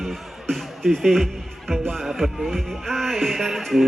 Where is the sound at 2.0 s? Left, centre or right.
Centre.